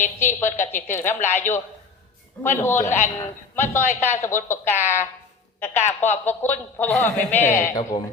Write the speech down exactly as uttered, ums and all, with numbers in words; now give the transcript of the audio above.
FC เพิ่นก็สิถือน้ำลายอยู่ เพิ่นโอนอันมาซอยค่าสมุดปากกากกราบขอบพระคุณพ่อพ่อแม่แม่ ครับผม